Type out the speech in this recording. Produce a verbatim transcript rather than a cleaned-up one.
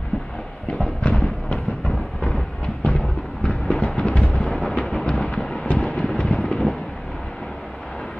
(no speech)